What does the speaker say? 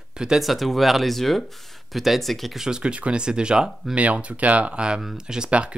Peut-être ça t'a ouvert les yeux, peut-être c'est quelque chose que tu connaissais déjà, mais en tout cas, j'espère que